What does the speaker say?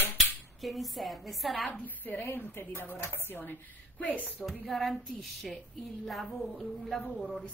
che mi serve sarà differente di lavorazione. Questo vi garantisce un lavoro.